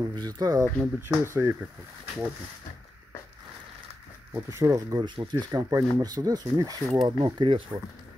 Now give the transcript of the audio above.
Взята от Nobel Chairs Epic. Вот он. Вот еще раз говорю, что вот есть компания Mercedes, у них всего одно кресло.